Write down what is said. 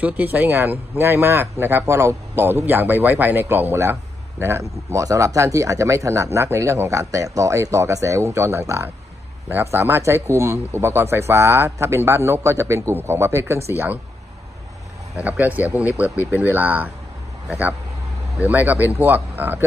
ชุดที่ใช้งานง่ายมากนะครับเพราะเราต่อทุกอย่างไปไว้ภายในกล่องหมดแล้วนะฮะเหมาะสำหรับท่านที่อาจจะไม่ถนัดนักในเรื่องของการแตะต่อกระแสวงจรต่างๆนะครับสามารถใช้คุมอุปกรณ์ไฟฟ้าถ้าเป็นบ้านนกก็จะเป็นกลุ่มของประเภทเครื่องเสียง นะครับเครื่องเสียงพวกนี้เปิดปิดเป็นเวลา นะครับ หรือไม่ก็เป็นพวกเครื่